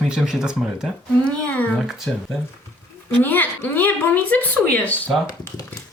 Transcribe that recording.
Mi czym się to smaruje, tak? Nie. Jak czym? Tym? Nie, nie, bo mi zepsujesz. Tak?